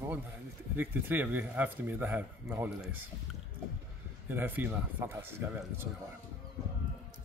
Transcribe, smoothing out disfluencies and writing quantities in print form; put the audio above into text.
Det var en riktigt trevlig eftermiddag här med Holidays. I det här fina, fantastiska vädret som vi har.